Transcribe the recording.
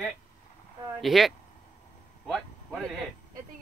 You hit? What? What did it hit? I think.